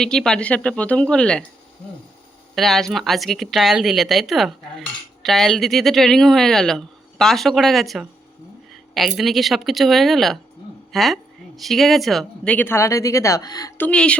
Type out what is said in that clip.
তুমি কি পাটিসাপটা প্রথম করলে? তাহলে আজকে কি ট্রায়াল দিলে, তাই তো? ট্রায়াল দিতে দিতে ট্রেনিংও হয়ে গেল, পাসও করে গেছো। একদিনে কি সব কিছু হয়ে গেল? হ্যাঁ, শিখে গেছো? দেখি থালাটা দিকে দাও। তুমি এই।